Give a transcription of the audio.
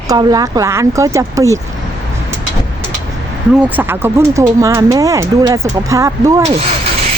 เกาลักร้านก็จะปิด ลูกสาวก็เพิ่งโทรมาแม่ดูแลสุขภาพด้วย